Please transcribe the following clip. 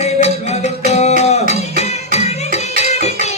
வெல்வதுண்டோ.